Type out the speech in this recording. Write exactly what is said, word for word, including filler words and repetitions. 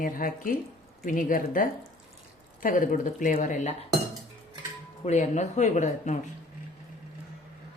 ನೀರು ಹಾಕಿ ವಿನಿಗರ್ದ ತೆಗೆದು ಬಿಡೋದು. ಫ್ಲೇವರ್ ಎಲ್ಲ, ಹುಳಿ ಅನ್ನೋದು ಹೋಗಿಬಿಡ್ತೈತೆ ನೋಡ್ರಿ.